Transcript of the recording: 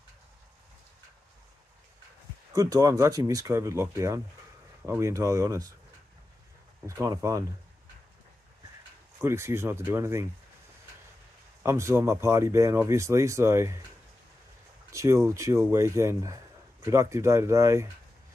Good times. I actually missed COVID lockdown. I'll be entirely honest. It was kind of fun. Good excuse not to do anything. I'm still on my party ban, obviously, so chill, chill weekend. Productive day today.